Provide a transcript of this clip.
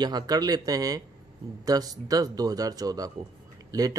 यहाँ कर लेते हैं 10/10/2014 को। लेटर।